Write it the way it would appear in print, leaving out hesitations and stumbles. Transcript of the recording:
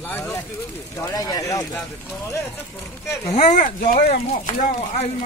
Ha, jole ya mo, ya ai.